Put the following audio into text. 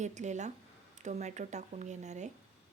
घेतलेला टोमॅटो टाकून घेणार आहे.